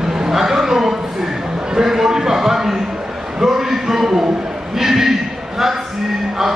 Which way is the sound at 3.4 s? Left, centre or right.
Centre.